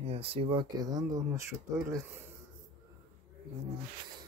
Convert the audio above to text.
Y así va quedando nuestro toilet.